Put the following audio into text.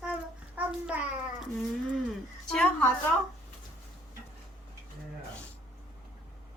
엄마. 지아 가자.